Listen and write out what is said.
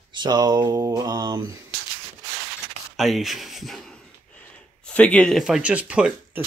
So I figured if I just put the